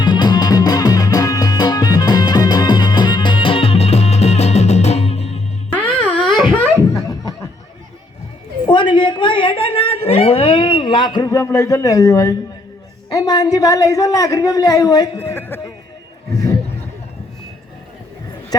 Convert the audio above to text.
હાય હાય, કોણ વેકવા હેડે ના જ રે. ઓએ, લાખ રૂપિયામાં લઈ તો લેવી હોય. એ માનજી ભા લઈ જો, લાખ રૂપિયા લે આવ્યું હોય.